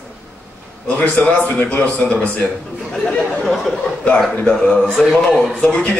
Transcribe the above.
Ложишься на спину и плывешь в центр бассейна. Так, ребята, за Иванова, за буйки.